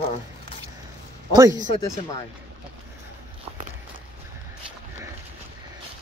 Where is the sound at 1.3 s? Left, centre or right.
Centre.